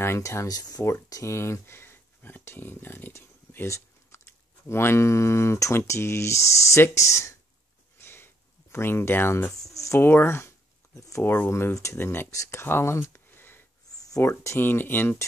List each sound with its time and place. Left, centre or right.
0.0 s speech: left
0.5 s speech: left
1.1 s speech: left
8.0 s sniff: left
8.7 s speech: left
9.6 s a sound: left
9.9 s speech: left
11.0 s speech: left
11.2 s speech: left
11.7 s speech: left
13.9 s a sound: left
14.2 s speech: left